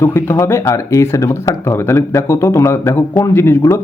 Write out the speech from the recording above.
হইতে হবে আর এই সেটের মধ্যে থাকতে হবে। তাহলে দেখো তো তোমরা দেখো কোন জিনিসগুলো।